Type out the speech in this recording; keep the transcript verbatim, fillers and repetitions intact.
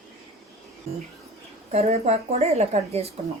కరివేపాకు కూడా ఇలా కట్ చేసుకున్నాం.